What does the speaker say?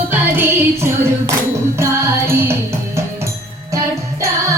പതിച്ചൊരു പൂത്താലി. തട്ടാ.